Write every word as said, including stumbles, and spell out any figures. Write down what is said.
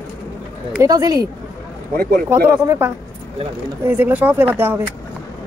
এটাও জেলি, অনেক কত রকমের পা, এই যেগুলো সব ফ্লেভার দেওয়া হবে।